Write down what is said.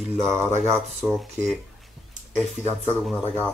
Il ragazzo che è fidanzato con una ragazza.